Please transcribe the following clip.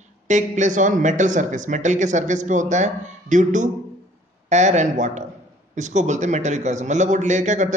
Take place on metal surface, metal के surface पे होता है due to air and water, इसको बोलते हैं मेटेलिक कोरोजन। मतलब वो ले क्या करता है?